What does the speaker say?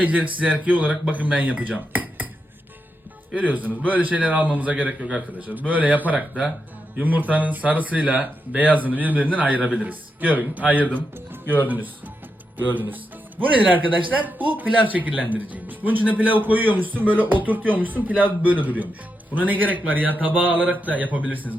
Beceriksiz erkeği olarak bakın ben yapacağım. Görüyorsunuz, böyle şeyler almamıza gerek yok arkadaşlar. Böyle yaparak da yumurtanın sarısıyla beyazını birbirinden ayırabiliriz. Görün, ayırdım. Gördünüz. Gördünüz. Bu nedir arkadaşlar? Bu pilav şekillendiriciymiş. Bunun içine pilavı koyuyormuşsun, böyle oturtuyormuşsun, pilav böyle duruyormuş. Buna ne gerek var ya? Tabağa alarak da yapabilirsiniz.